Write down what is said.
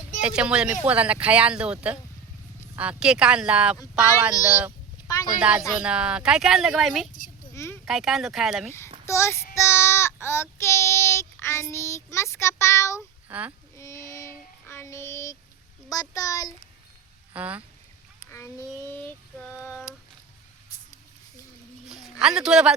त्याच्यामुळे मी पोरांना खाय आणलं होतं. केक आणला, पाव आणलं, पुन्हा अजून काय काय आणलं का बाई मी? काय काय आणलं खायला मी? टोस्ट, केक आणि मस्का पाव. आणि बतल. आणि आणलं थोडंफार.